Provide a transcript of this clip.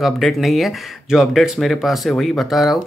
Update नहीं है, जो अपडेट्स मेरे पास है वही बता रहा हूँ।